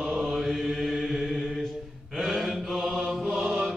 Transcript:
Ζωής, εν τω.